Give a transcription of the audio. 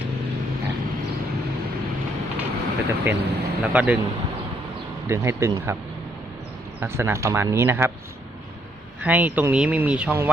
ก็จะเป็นแล้วก็ดึงให้ตึงครับ ลักษณะประมาณนี้นะครับ ให้ตรงนี้ไม่มีช่อง